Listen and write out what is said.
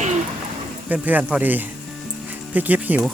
เพื่อนๆ พอดี พี่กิฟหิว